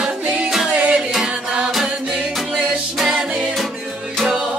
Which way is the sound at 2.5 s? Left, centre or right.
Centre.